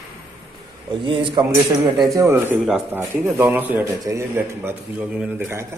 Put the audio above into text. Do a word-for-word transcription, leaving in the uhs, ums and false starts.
और ये इस कमरे से भी अटैच है और उधर से भी रास्ता है, ठीक है, दोनों से अटैच है। ये लेटरिन बाथरूम जो अभी मैंने दिखाया था।